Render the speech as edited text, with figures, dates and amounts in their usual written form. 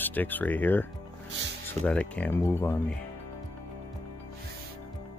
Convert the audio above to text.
Sticks right here so that it can't move on me.